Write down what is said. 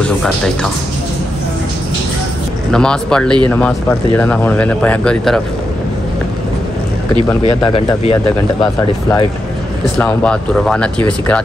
वुज़ू करता इत्थां। नमाज पढ़ लई है, नमाज पढ़ ते जेह्ड़ा ना हुन वेंदे पे अग्गें दी तरफ। तकरीबन कोई अद्धा घंटा भी, अद्धा घंटा बाद साढ़ी फ्लाइट इस्लामाबाद तो रवाना थी वैसी।